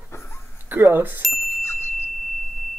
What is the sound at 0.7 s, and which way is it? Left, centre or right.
Speech, right.